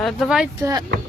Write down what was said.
Давайте.